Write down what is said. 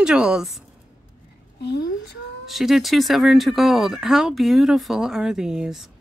Angels. Angels? She did 2 silver and 2 gold. How beautiful are these?